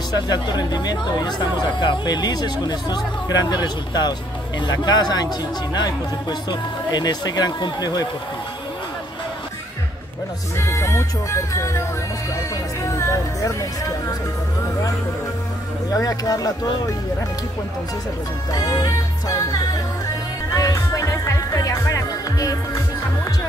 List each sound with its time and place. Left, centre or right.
0.1 s speech: left
10.6 s music: left
12.8 s music: left
15.9 s speech: left
18.5 s music: left